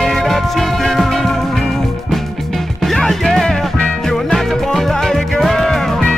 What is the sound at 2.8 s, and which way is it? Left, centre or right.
Music, centre.